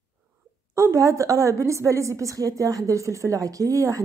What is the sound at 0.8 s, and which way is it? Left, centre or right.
A woman's voice, right.